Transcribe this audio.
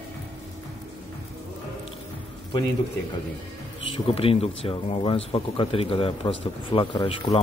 Până inducție încălzim. Știu că prin inducție. Acum voiam să fac o caterincă de aia proastă cu flacăra și cu